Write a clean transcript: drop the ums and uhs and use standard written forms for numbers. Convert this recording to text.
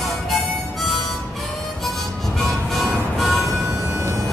(no speech)